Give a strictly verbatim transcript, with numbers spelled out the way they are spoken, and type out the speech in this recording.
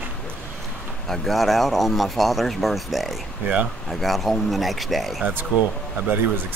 I got out on my father's birthday. Yeah. I got home the next day. That's cool. I bet he was excited.